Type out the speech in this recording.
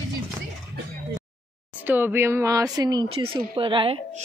तो अभी हम वहाँ से नीचे से ऊपर आए।